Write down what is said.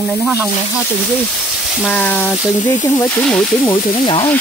Này hoa hồng này, hoa tường vi, mà tường vi chứ không phải tỉ muội, tỉ muội thì nó nhỏ hơn.